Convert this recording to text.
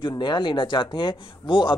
जो नया लेना चाहते हैं वो।